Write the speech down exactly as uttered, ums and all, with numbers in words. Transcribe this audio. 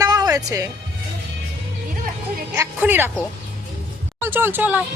নেওয়া হয়েছে, এক্ষুনি রাখো। চল চল চল আয়।